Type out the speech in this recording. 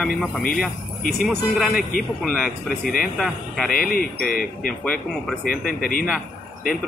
Misma familia. Hicimos un gran equipo con la expresidenta Karely, quien fue como presidenta interina dentro.